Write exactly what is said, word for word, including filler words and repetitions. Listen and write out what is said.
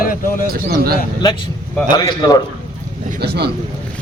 Lakshman. Harikrishna Goud. Laxman.